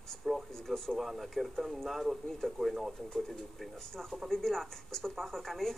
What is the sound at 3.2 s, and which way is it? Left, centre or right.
Speech, centre.